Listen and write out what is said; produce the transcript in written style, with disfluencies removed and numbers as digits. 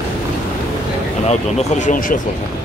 نعاودو نخرجو ونشوفو.